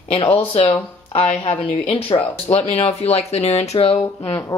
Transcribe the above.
And also, I have a new intro. Just let me know if you like the new intro.